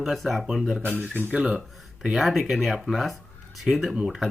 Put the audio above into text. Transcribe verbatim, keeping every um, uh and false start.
आपण जर का निरीक्षण केलं तर या ठिकाणी आपणास छेद मोठा.